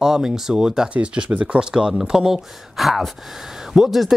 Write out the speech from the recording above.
arming sword, that is just with a crossguard and a pommel, have? What does